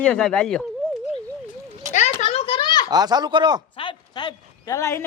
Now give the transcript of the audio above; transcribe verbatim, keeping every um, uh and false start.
આલ્યો સાહેબ, આલ્યો. એ ચાલુ કરો. હા, ચાલુ કરો. સાહેબ, સાહેબ, પેલા એને.